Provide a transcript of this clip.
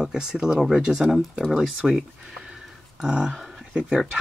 See the little ridges in them? They're really sweet. I think they're